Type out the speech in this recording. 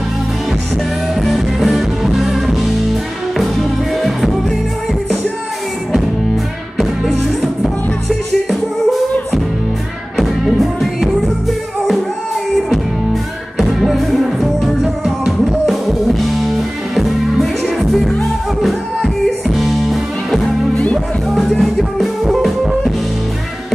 You feel it pulling on your chain. It's just a politician's rules, wanting you to feel alright when the borders are all closed. Makes you feel out of place, right under your nose.